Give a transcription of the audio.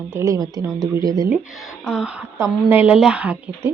ಅಂತೇಳಿ ಇವತ್ತಿನ ಒಂದು ವಿಡಿಯೋದಲ್ಲಿ ತಮ್ಮನೇಲಲ್ಲೇ ಹಾಕಿರ್ತೀನಿ.